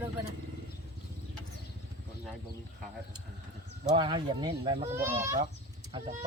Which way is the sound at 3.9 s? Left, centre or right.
Centre.